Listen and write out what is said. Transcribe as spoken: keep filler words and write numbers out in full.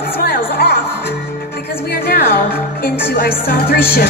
Smiles off, because we are now into I Saw Three Ships.